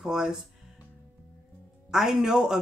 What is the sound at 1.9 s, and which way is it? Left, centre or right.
Speech, centre.